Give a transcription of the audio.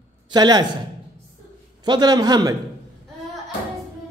ثلاثة. تفضل يا محمد. أنس.